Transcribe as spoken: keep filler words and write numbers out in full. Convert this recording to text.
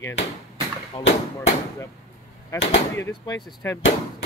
Again, I'll look some more things up. That's the beauty of this place. It's ten bucks.